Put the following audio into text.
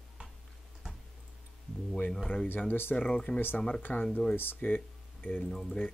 Bueno, revisando este error que me está marcando es que el nombre